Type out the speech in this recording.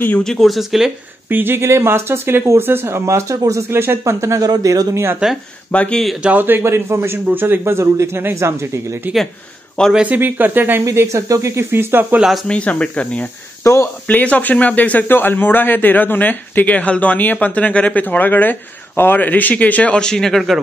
UG courses के लिए, PG के लिए, मास्टर्स के लिए courses, master courses के लिए शायद पंतनगर और देहरादून ही आता है। बाकी जाओ तो एक बार इन्फॉर्मेशन ब्रोशर एक बार जरूर देख लेना एग्जाम सिटी के लिए, ठीक है। और वैसे भी करते टाइम भी देख सकते हो क्योंकि फीस तो आपको लास्ट में ही सबमिट करनी है। तो प्लेस ऑप्शन में आप देख सकते हो अल्मोड़ा है, देहरादून है, ठीक है, हल्द्वानी है, पंतनगर है, पिथौरागढ़ है और ऋषिकेश है और श्रीनगर।